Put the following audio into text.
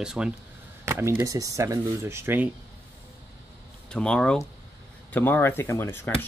This one. I mean, this is 7 losers straight. Tomorrow I think I'm going to scratch.